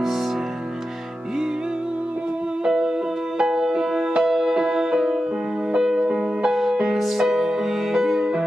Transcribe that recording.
Missing you. Missing you.